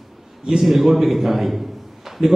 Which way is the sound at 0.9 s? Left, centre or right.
Centre.